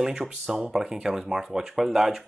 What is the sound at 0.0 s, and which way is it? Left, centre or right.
Speech, centre.